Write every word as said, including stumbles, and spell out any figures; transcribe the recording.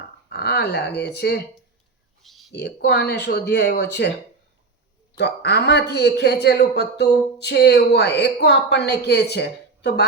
આ લાગે છે એકો આને શોધી આવ્યો છે. તો આમાંથી એ ખેંચેલું પત્તું છે એવું આ એકો આપણને કહે છે. તો.